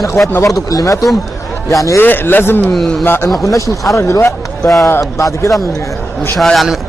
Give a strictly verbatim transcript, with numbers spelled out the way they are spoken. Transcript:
اخواتنا برضو اللي ماتوا، يعني إيه لازم ما, ما كناش نتحرك دلوقتي، فبعد كده مش ه- يعني.